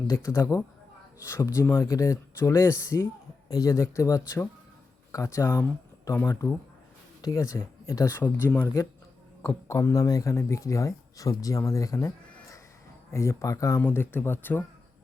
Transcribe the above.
দেখতে থাকো, সবজি মার্কেটে চলে এসেছি। এই যে দেখতে পাচ্ছ কাঁচা আম, টমেটো, ঠিক আছে। এটা সবজি মার্কেট, খুব কম দামে এখানে বিক্রি হয় সবজি আমাদের এখানে। এই যে পাকা আমও দেখতে পাচ্ছ।